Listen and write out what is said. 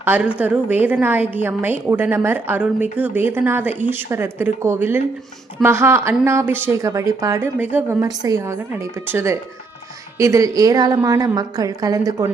அருள் தரு வேதநாயகி அம்மை உடனமர் அருள்மிகு வேதநாத ஈஸ்வரர் திருக்கோவிலில் மகா அன்னாபிஷேக வழிபாடு மிக விமர்சையாக நடைபெற்றது. இதில் ஏராளமான மக்கள் கலந்து கொண்டு.